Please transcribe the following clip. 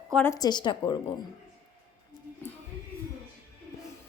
করার চেষ্টা করব।